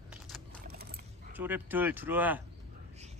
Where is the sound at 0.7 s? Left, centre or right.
Right.